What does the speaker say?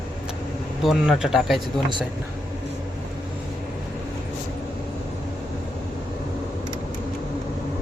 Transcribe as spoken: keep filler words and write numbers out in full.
दोन नट टाकायचे दोन्ही साईडनं.